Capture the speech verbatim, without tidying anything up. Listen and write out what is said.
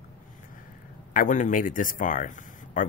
I wouldn't have made it this far or